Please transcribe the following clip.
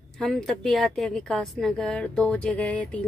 हम तब भी आते हैं विकास नगर, 2 जगह या 3।